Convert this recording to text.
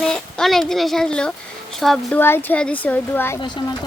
অনেক জিনিস আসলো, সব ডুয়াই ছুঁয়ে দিছে ওই ডুয়াই।